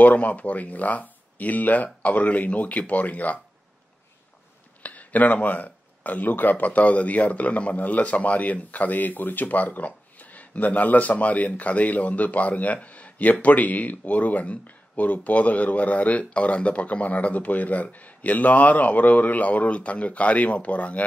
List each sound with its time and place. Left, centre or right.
0.0 s speech: left
4.8 s a man's voice: left